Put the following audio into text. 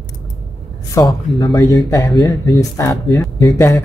Source ដើម្បីយើងតេស្តវាយើង start វាយើងតេស្ត។